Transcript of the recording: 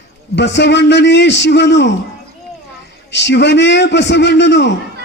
ಬಸವಣ್ಣನೇ ಶಿವನು, ಶಿವನೇ ಬಸವಣ್ಣನು.